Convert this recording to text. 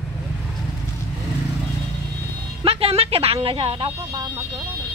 Mất cái bằng rồi sao đâu có mở cửa đó được.